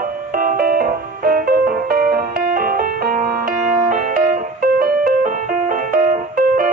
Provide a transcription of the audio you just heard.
(no speech)